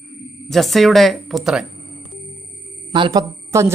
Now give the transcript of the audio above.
ജസ്സയുടെ പുത്രൻ. 45.